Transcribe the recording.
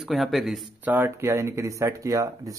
इसको यहाँ पे रिस्टार्ट किया यानी कि रीसेट किया।